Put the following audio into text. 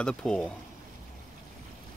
The pool.